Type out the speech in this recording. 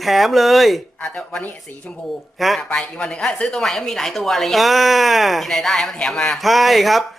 แถมเลย อาจจะวันนี้สีชมพู ฮะ ไปอีกวันหนึ่งเอ้ยซื้อตัวใหม่ก็มีหลายตัวอะไรเงี้ย อ่า ที่ไหนได้มันแถมมา ใช่ครับ